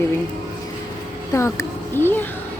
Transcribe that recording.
Гривень. Так, і